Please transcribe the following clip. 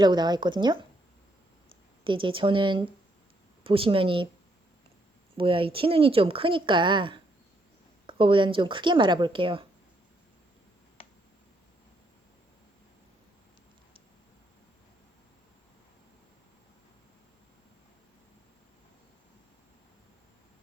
라고 나와 있거든요. 근데 이제 저는 보시면 이 티눈이 좀 크니까 그거보다는 좀 크게 말아 볼게요.